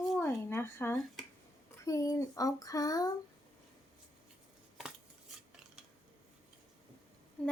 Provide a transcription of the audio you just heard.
วยนะคะ Queen of Cups.